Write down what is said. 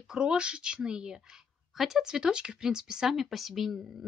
Крошечные. Хотя цветочки, в принципе, сами по себе.